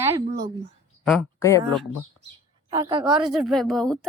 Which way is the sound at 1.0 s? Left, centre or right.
Centre.